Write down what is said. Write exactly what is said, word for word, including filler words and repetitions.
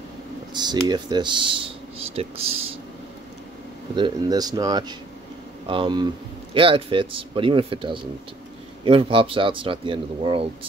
Let's see if this sticks. Put it in this notch. Um, yeah, it fits, but even if it doesn't, even if it pops out, it's not the end of the world.